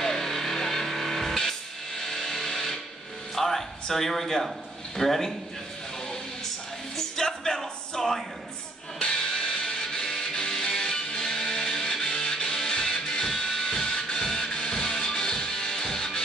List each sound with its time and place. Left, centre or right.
0.0 s music: centre
3.3 s a sound: centre
3.8 s speech: centre
7.0 s music: centre
9.0 s music: centre